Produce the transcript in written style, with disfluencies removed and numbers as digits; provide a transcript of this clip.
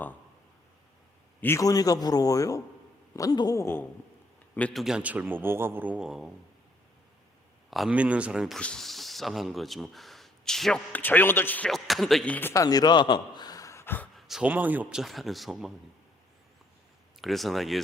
이건희가 부러워요? 너 메뚜기 한 철 뭐가 부러워? 안 믿는 사람이 불쌍한 거지 뭐. 지옥, 저 영혼들 지옥 간다 이게 아니라 소망이 없잖아요, 소망이. 그래서 나 예수